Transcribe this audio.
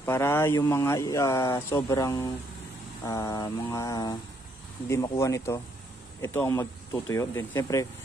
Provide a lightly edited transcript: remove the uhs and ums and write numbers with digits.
Para yung mga sobrang mga hindi makuha nito, ito ang magtutuyo din. Siyempre,